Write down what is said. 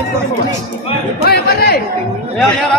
Hoy, pare!